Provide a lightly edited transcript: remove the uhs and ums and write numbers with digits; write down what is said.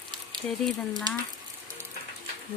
தெரியுதுங்களா?